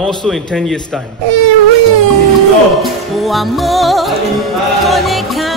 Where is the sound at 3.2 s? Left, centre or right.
Centre.